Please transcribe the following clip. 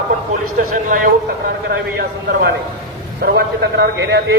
आपण पोलीस स्टेशनला येऊन तक्रार करावी. या संदर्भाने सर्वांची तक्रार घेण्यात येईल.